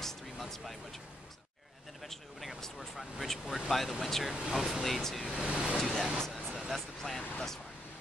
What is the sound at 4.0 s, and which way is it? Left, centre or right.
Speech, centre.